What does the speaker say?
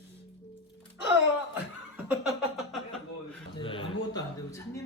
네. 아무것도 안 되고 찬님.